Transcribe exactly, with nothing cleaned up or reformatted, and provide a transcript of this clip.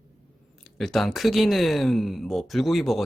일단 크기는 뭐 불고기 버거.